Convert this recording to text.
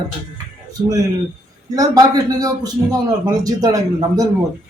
ಸುಮ್ಮನೆ ಇಲ್ಲ ಬಾಲಕೃಷ್ಣಗೆ ಕುಸುಮಗ ಅವ್ನ ಮನೆ ಜೀತಾಡಂಗಿಲ್ಲ ನಮ್ದೇನು.